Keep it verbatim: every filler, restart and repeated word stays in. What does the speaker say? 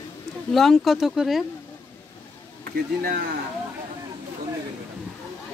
Long কত করে? KG না?